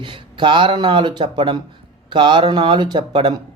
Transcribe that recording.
కారణాలు చెప్పడం, కారణాలు చెప్పడం.